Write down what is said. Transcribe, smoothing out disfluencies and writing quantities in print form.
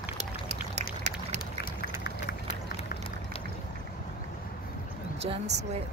Jianshui.